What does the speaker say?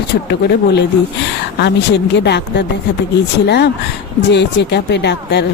ছোট্ট করে বলে দিই। আমি সেদিনকে ডাক্তার দেখাতে গিয়েছিলাম, যে চেক আপে ডাক্তার।